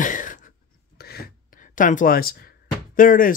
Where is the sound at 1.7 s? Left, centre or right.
Left.